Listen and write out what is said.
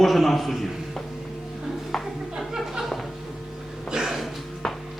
Боже нам суддю.